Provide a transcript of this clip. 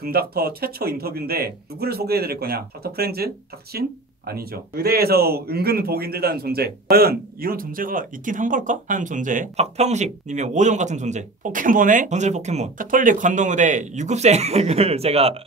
금닥터 최초 인터뷰인데 누구를 소개해드릴 거냐? 닥터 프렌즈? 닥친? 아니죠. 의대에서 은근 보기 힘들다는 존재. 과연 이런 존재가 있긴 한 걸까? 하는 존재. 박평식 님의 5점 같은 존재. 포켓몬의 전설 포켓몬. 카톨릭 관동의대 유급생을 제가